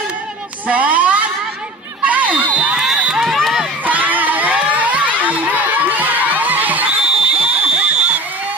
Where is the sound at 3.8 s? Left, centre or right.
Right.